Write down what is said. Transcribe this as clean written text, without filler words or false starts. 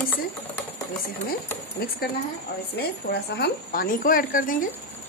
इसे हमें मिक्स करना है और इसमें थोड़ा सा हम पानी को ऐड कर देंगे।